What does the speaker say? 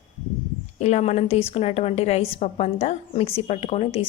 ఇలా మనం తీసుకున్నటువంటి రైస్ పప్పు అంతా మిక్సీ పట్టుకొని.